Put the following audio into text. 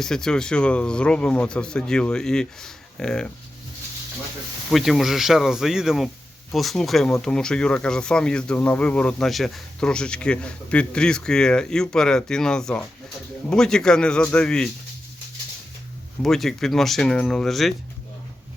Після цього всього зробимо це все діло і потім уже ще раз заїдемо, послухаємо, тому що Юра каже, сам їздив на виворот, наче трошечки підтріскує і вперед, і назад. Ботика не задавіть. Ботик під машиною не лежить.